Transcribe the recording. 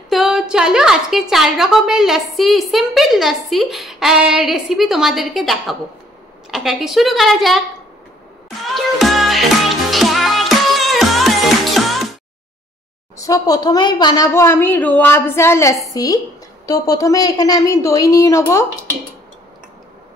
তো চলো আজকে চার রকমের লস্যি, সিম্পল লস্যি রেসিপি তোমাদেরকে দেখাবো। একে একে শুরু করা যাক। সো প্রথমেই বানাবো আমি রুহ আফজা লস্যি। তো প্রথমে এখানে আমি দই নিয়ে নেবো।